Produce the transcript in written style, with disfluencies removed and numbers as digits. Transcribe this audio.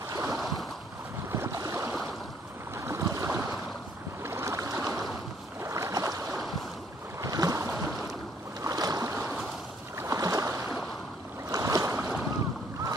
(no speech)